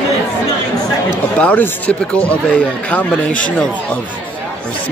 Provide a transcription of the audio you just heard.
About as typical of a combination of